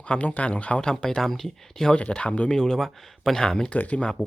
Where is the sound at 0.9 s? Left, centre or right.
Centre.